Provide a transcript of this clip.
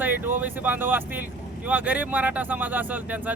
OBC बांधव असतील किंवा गरीब मराठा समाज असेल, त्यांचा.